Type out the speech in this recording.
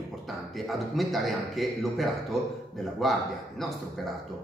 Importante a documentare anche l'operato della guardia, il nostro operato.